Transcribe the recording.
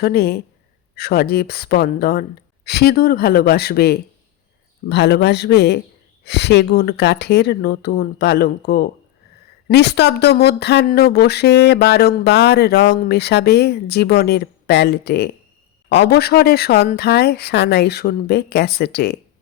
সজীব স্পন্দন। সিঁদুর ভালোবাসবে, ভালোবাসবে সেগুন কাঠের নতুন পালঙ্ক। নিস্তব্ধ মধ্যাহ্ন বসে বারংবার রং মেশাবে জীবনের প্যালেটে। অবসরে সন্ধ্যায় সানাই শুনবে ক্যাসেটে।